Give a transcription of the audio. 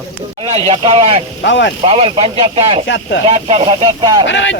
50, 51, 52, 52, 75, 76. 76, 77.